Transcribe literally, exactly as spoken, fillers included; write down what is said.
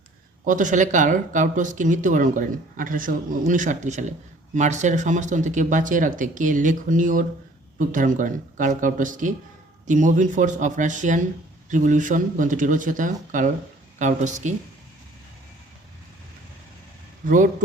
কত সালে curl Kautsky মৃত্যুবরণ করেন? আঠারোশো উনিশশো আটত্রিশ সালে। মার্ক্সের সমাজতন্ত্রকে বাঁচিয়ে রাখতে কে লেখনীয় রূপ ধারণ করেন? Curl Kautsky. The Moving Force of Russian Revolution গ্রন্থটি রচয়িতা কার্ল কাউটস্কি। Road.